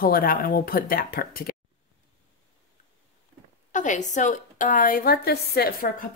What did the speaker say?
Pull it out and we'll put that part together. Okay, so I let this sit for a couple